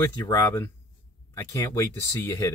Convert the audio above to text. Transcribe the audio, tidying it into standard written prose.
With you, Robin. I can't wait to see you hit it.